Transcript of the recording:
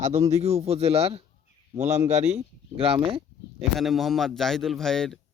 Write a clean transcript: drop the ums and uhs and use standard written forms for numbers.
আদমদীঘি উপজেলার মোলামগাড়ি গ্রামে। এখানে মোহাম্মদ জাহিদুল ভাইয়ের।